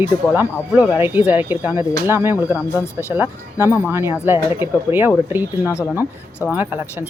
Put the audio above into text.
போகலாம். அவ்வளோ வெரைட்டிஸ் இறக்கியிருக்காங்க. இது எல்லாமே உங்களுக்கு ரம்ஜான் ஸ்பெஷலாக நம்ம மகானியாஸில் இறக்கிருக்கக்கூடிய ஒரு ட்ரீட்டுன்னு தான் சொல்லணும். ஸோ வாங்க கலெக்ஷன்ஸ்.